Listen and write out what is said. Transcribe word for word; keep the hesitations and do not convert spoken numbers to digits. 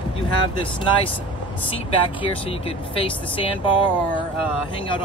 You have this nice seat back here so you could face the sandbar or uh, hang out.